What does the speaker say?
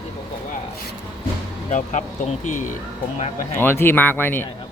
ที่ผมบอกว่า เราพับตรงที่ผม mark ไว้ให้ อ๋อที่ mark ไว้นี่ ใช่ครับ